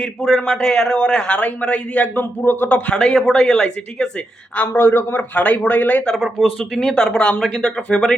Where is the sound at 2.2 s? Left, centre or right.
Left.